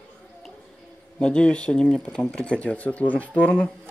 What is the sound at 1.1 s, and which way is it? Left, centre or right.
Speech, left.